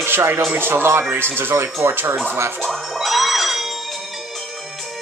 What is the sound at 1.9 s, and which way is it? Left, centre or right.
Speech, right.